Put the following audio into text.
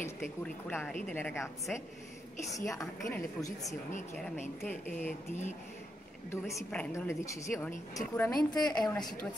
Curriculari delle ragazze e sia anche nelle posizioni chiaramente di dove si prendono le decisioni. Sicuramente è una situazione.